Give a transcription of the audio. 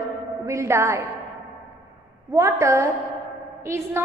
Will die. Water is not.